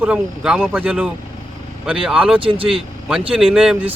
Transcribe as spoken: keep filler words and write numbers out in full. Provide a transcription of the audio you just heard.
గ్రామ ప్రజలు మరి ఆలోచించి మంచి నిర్ణయం తీసుకు.